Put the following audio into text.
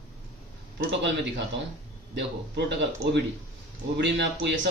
Protocol में दिखाता हूँ। देखो protocol OBD में आपको ये सब।